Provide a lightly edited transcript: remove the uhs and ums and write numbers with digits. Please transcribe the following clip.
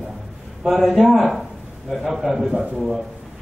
มารยาทนะครับการปฏิบัติตัว